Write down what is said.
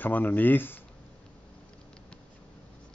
Come underneath.